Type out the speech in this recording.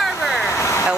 Harbor.